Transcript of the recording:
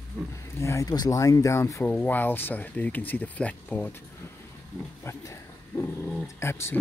Yeah, it was lying down for a while, so there you can see the flat part. But it's absolutely.